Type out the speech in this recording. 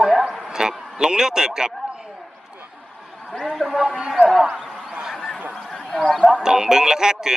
ครับ ลงเร็วเติบครับ ต้องเบิ่งราคาเกลือ